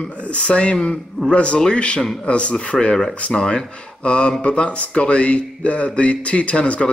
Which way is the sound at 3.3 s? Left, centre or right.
Centre.